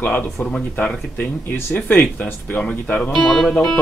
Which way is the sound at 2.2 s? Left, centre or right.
Left.